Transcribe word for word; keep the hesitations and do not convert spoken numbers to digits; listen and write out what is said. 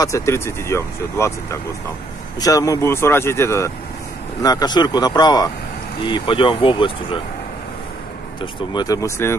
двадцать тридцать идем, все, двадцать так в основном. Сейчас мы будем сворачивать это на Каширку направо и пойдем в область уже. Так что мы это мы с.